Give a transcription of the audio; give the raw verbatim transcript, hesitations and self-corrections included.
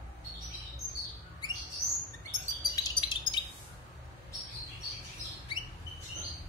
(no speech)